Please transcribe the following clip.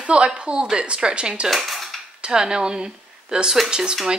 I thought I pulled it stretching to turn on the switches for my